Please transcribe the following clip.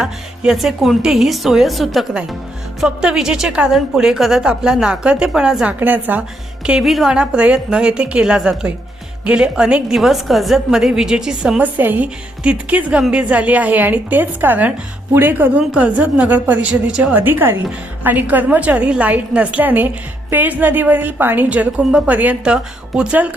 याचे कोणतेही सोयसूतक नाही. फक्त विजेचे कारण पुढे करत आपला नाकर्तेपणा झाकण्याचा केविलवाणा प्रयत्न येथे केला जातोय. गेले अनेक दिवस कर्जतमध्ये विजेची समस्याही तितकीच गंभीर झाली आहे आणि तेच कारण पुढे करून कर्जत नगर परिषदेचे अधिकारी आणि कर्मचारी लाईट नसल्याने पेज नदीवरील पाणी जलकुंभपर्यंत उचल.